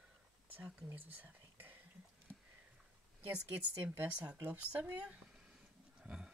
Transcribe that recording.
Zack, und jetzt ist er weg. Jetzt geht's dem besser, glaubst du mir?